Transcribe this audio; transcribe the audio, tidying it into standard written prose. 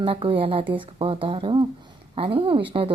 నాకు ఎలా తీసుకుపోతారు అని విష్ణు.